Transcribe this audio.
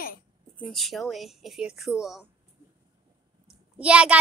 You can show it if you're cool. Yeah, guys.